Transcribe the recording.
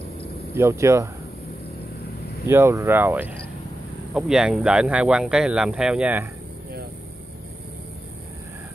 Vô chưa? Vô rồi. Út vàng đợi anh hai quăng cái làm theo nha. Yeah.